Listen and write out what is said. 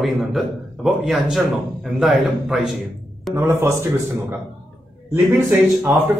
ചെയ്യുന്നുണ്ട്. അപ്പോൾ ഈ അഞ്ചെണ്ണം എന്തായാലും ട്രൈ ചെയ്യാം. നമ്മളെ ഫസ്റ്റ് ക്വസ്റ്റ്യൻ നോക്കാം. Libin's age after